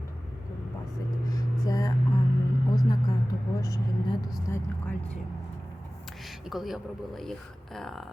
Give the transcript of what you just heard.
Ковбасить. Це ознака того, що їм недостатньо кальцію. І коли я обробила їх.